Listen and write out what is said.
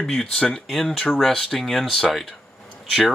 Contributes an interesting insight.